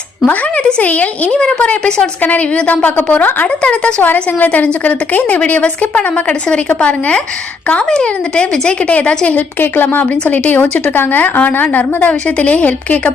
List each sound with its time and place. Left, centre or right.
0.8 s a woman's voice: left
1.3 s a woman's voice: centre
4.0 s a woman's voice: left; by 9.0 s centre
9.3 s a woman's voice: left